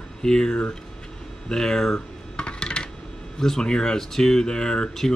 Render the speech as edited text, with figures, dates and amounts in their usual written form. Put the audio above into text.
Here, there. This one here has two there, two